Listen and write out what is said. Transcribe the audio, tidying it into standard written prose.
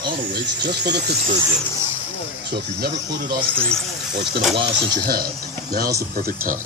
Auto rates just for the Pittsburgh area. So if you've never quoted Allstate, or it's been a while since you have, now's the perfect time.